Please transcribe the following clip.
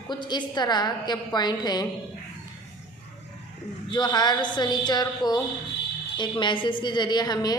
कुछ इस तरह के पॉइंट हैं जो हर शनिचर को एक मैसेज के ज़रिए हमें।